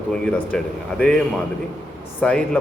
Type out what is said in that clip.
தூங்கி ரெஸ்ட் எடுங்க. அதே மாதிரி சைடில்.